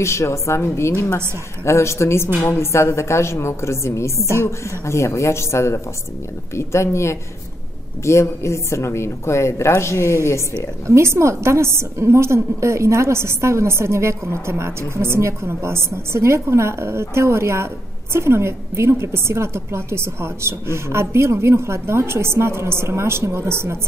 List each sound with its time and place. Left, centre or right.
0.0 s a woman's voice: left
10.5 s a woman's voice: right